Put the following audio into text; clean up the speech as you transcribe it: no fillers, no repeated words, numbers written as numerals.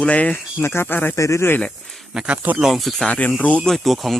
แลนะครับ อะไรไปเรื่อยๆแหละนะครับ ทดลองศึกษาเรียนรู้ด้วยตัวของ